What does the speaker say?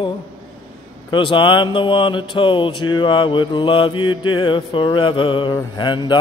'Cause I'm the one who told you I would love you, dear, forever, and